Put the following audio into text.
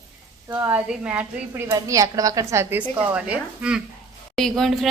So అది matter. ఇప్పుడు ఇవన్నీ ఎక్కడొక్కడ సర్దేసుకోవాలి. ఇగోండి.